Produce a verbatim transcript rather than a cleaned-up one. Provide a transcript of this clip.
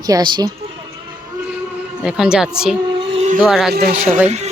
আসি। এখন যাচ্ছি, দোয়া রাখবেন সবাই।